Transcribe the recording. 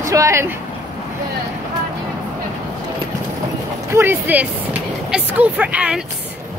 Which one? What is this? A school for ants?